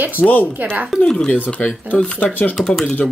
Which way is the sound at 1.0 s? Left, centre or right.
Centre.